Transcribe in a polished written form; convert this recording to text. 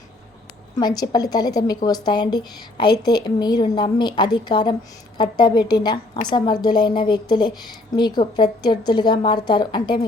మంచి ఫలితాలు అయితే మీకు వస్తాయండి. అయితే మీరు నమ్మి అధికారం కట్టబెట్టిన అసమర్థులైన వ్యక్తులే మీకు ప్రత్యర్థులుగా మారుతారు. అంటే.